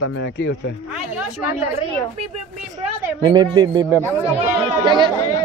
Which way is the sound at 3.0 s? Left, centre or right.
Centre.